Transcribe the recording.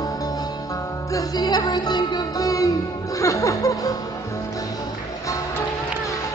Does he ever think of me?